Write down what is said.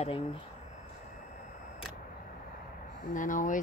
And then always.